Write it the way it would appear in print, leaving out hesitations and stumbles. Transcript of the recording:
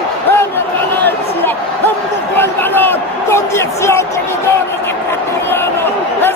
Enner Valencia empujó el balón con 18 millones de ecuatorianos.